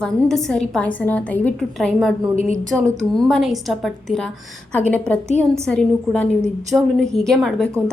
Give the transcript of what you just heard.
ಒಂದು ಸರಿ ಪಾಯಸನ ದಯವಿಟ್ಟು ಟ್ರೈ ಮಾಡಿ ನೋಡಿ, ನಿಜವಾಗ್ಲೂ ತುಂಬಾ ಇಷ್ಟಪಡ್ತೀರಾ. ಹಾಗೆಯೇ ಪ್ರತಿಯೊಂದು ಸರಿನೂ ಕೂಡ ನೀವು ನಿಜವಾಗ್ಲೂ ಹೀಗೆ ಮಾಡಬೇಕು ಅಂತ.